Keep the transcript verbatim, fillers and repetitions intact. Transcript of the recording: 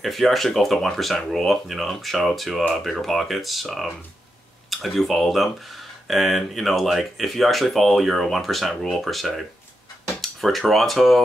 If you actually go with the one percent rule, you know, shout out to uh, BiggerPockets. Um, I do follow them. And, you know, like if you actually follow your one percent rule per se, for Toronto,